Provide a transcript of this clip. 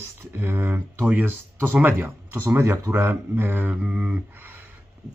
To są media. To są media, które